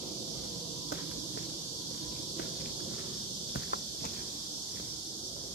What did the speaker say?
(no speech)